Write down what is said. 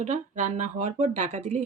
রান্না হওয়ার পর ঢাকা দিলেই।